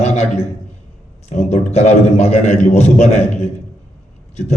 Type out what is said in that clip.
ಆಗಲಿ, ಅವನು ದೊಡ್ಡ ಕಲಾವಿದನ ಮಗನೇ ಆಗಲಿ, ಹೊಸಬನೇ ಆಗಲಿ, ಚಿತ್ರ.